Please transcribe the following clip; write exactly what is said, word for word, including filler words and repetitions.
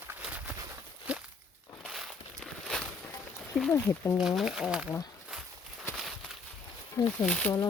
คิดว่าเห็ดมันยังไม่ออกนะ โดยส่วนตัวแล้ว